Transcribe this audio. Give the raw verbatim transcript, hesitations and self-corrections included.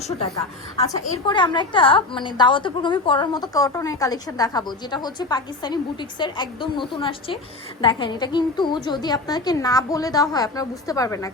টাকা। আচ্ছা, এরপরে আমরা একটা মানে দাওয়াতে প্রোগ্রামে পরার মতো কটনের কালেকশন দেখাবো, যেটা হচ্ছে পাকিস্তানি বুটিক্সের, একদম নতুন আসছে। দেখেন, এটা কিন্তু যদি আপনাকে না বলে দেওয়া হয় আপনারা বুঝতে পারবেন না।